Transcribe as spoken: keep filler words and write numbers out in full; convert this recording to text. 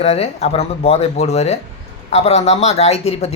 அப்புறம் வந்து போதை போடுவார். அப்புறம் அந்த அம்மா காயத்ரி பற்றி.